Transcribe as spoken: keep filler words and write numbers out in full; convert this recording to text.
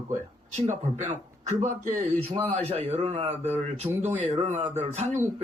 거예요. 싱가포르 빼놓고. 그 밖에 이 중앙아시아 여러 나라들, 중동의 여러 나라들, 산유국.